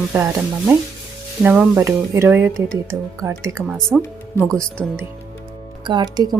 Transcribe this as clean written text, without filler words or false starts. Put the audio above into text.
ప్రారంభమై నవంబరు 20వ తేదీతో కార్తీక మాసం ముగుస్తుంది. కార్తీక.